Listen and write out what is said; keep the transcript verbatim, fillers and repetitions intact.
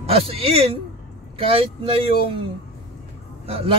As in, kahit na yung uh,